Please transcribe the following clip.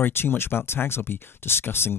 Worry too much about tags. I'll be discussing.